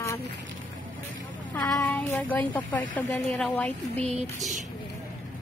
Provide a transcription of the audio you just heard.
Hi, we're going to Puerto Galera White Beach.